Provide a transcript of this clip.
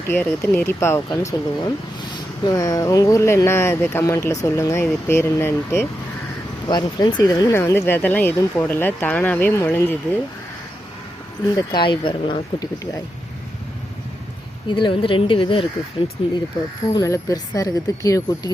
குட்டியாக இருக்குது, நெறி பாவக்கான்னு சொல்லுவோம். உங்கள் ஊரில் என்ன இது கமெண்ட்டில் சொல்லுங்கள், இது பேர் என்னன்ட்டு. பாருங்க ஃப்ரெண்ட்ஸ், இதை வந்து நான் வந்து விதெல்லாம் எதுவும் போடலை, தானாகவே முளைஞ்சிது. இந்த காய் பாருங்களாம், குட்டி குட்டி காய். இதில் வந்து ரெண்டு விதம் இருக்குது ஃப்ரெண்ட்ஸ். இது இப்போ பூ நல்லா பெருசாக இருக்குது, கீழே கொட்டி.